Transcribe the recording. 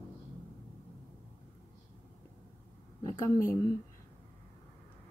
แล้วก็เม้ม